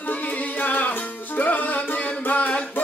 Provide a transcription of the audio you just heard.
Shkëmjen mal.